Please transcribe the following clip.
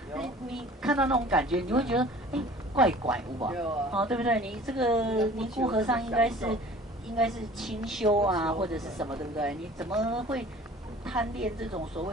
你看到那种感觉，你会觉得哎，怪怪有无？哦，对不对？你这个尼姑和尚应该是清修啊，或者是什么，对不对？你怎么会贪恋这种所谓？